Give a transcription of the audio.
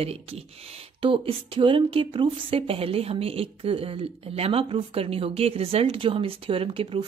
करेगी। तो इस थ्योरम के प्रूफ से पहले हमें एक लेमा प्रूफ करनी होगी, एक रिजल्ट जो हम इस थ्योरम के प्रूफ।